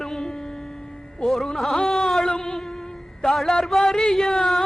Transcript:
ஒரு நாளும் தளர்வறியா.